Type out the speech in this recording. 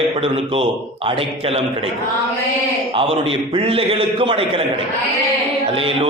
பயப்படுவனுக்கோ அடைக்கலம் கிடைக்கும். அவனுடைய பிள்ளைகளுக்கும் அடைக்கலம் கிடைக்கும். அல்லேலூயா.